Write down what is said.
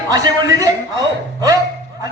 असे बोलली ती? हो. हो.